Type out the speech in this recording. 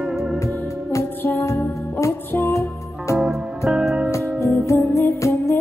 Watch out, watch out. Even if you